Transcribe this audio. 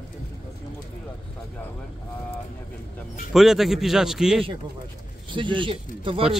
Po ile takie piżaczki? Wstydzi się towaru.